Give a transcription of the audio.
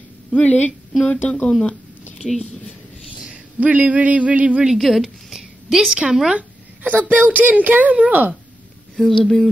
Really? No, don't go on that. Jesus. Really, really, really, really good. This camera has a built-in camera. Has a built.